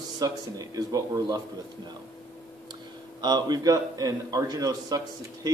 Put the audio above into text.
Succinate is what we're left with now. We've got an arginosuccinate